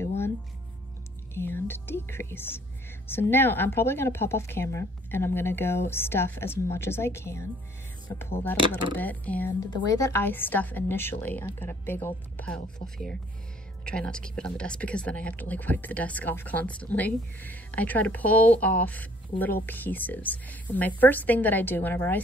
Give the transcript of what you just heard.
One and decrease. So now I'm probably gonna pop off camera and I'm gonna go stuff as much as I can. I'm gonna pull that a little bit, and the way that I stuff initially, I've got a big old pile of fluff here. I try not to keep it on the desk because then I have to like wipe the desk off constantly. I try to pull off little pieces. And my first thing that I do whenever I